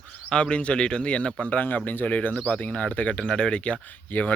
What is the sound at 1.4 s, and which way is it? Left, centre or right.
Speech, left.